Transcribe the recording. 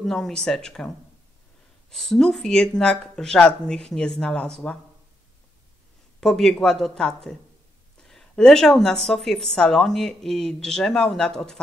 Miseczkę. Snów jednak żadnych nie znalazła. Pobiegła do taty. Leżał na sofie w salonie i drzemał nad otwartym.